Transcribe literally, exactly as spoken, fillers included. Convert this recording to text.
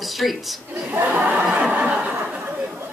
The streets.